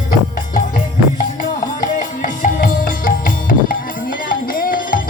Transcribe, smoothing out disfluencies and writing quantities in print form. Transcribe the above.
Hare Krishna Hare Krishna. Radhe Radhe.